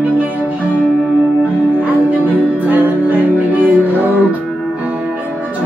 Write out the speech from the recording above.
Me give hope at the noontime, let me give hope. In the